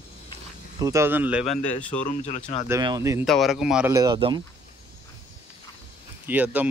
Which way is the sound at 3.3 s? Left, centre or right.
Centre.